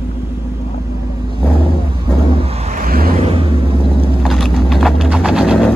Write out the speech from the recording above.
(no speech)